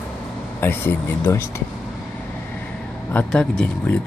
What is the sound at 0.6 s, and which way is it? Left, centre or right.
Speech, left.